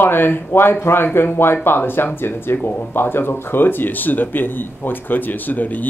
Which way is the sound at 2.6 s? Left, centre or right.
Left.